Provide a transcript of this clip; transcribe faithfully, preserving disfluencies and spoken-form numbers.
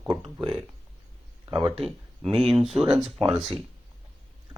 కొట్టుకుపోయాయి. కాబట్టి మీ insurance policy.